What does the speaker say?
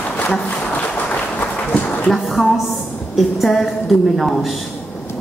La France est terre de mélange.